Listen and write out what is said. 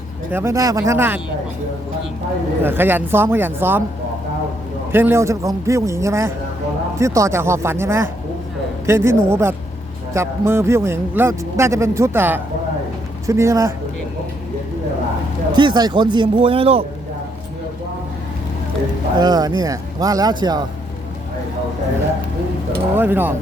แต่ไม่แน่มันขนาด ขยันซ้อมขยันซ้อม เพลงเร็วของพี่อุ๋งอิงใช่ไหม ที่ต่อจากหอบฝันใช่ไหม เพลงที่หนูแบบ จับมือพี่อุ๋งอิงแล้วน่าจะเป็นชุดอ่ะ ชุดนี้ใช่ไหม ที่ใส่ขนสีชมพูใช่ไหมลูก เออเนี่ยว่าแล้วเชียว โอ้ยพี่น้อง